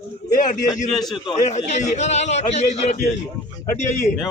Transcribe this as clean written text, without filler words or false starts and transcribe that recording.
એ 88, એ 88, 88, 88, 88.